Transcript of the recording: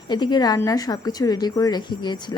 এদিকে রান্নার সব কিছু রেডি করে রেখে গিয়েছিলাম।